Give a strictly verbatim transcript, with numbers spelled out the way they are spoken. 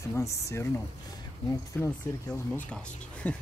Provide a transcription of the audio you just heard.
Financeiro não. O único financeiro aqui é os meus gastos.